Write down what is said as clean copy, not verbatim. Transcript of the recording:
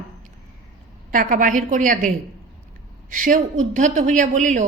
টাকা বাহির করিয়া দে। সেও উদ্ধত হইয়া বলিল,